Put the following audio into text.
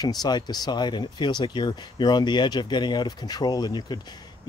Side to side, and it feels like you're on the edge of getting out of control, and you could